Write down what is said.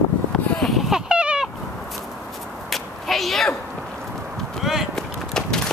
Hey, you! What?